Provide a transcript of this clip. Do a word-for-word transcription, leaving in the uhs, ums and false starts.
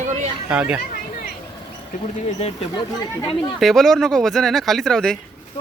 हा घ्या. टेबलवर नको, वजन आहे ना, खालीच राहू दे.